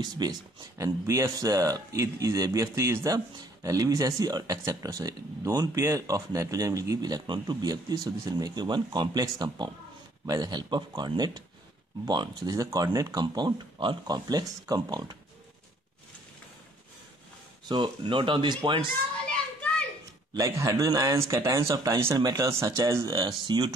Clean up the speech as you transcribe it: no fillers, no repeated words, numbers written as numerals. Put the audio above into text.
Base, and BF3 is the Lewis acid or acceptor. So lone pair of nitrogen will give electron to BF3. So this will make a one complex compound by the help of coordinate bond. So this is a coordinate compound or complex compound. So note down these points. Like hydrogen ions, cations of transition metals such as Cu2